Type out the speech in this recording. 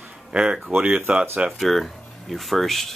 Eric, what are your thoughts after your first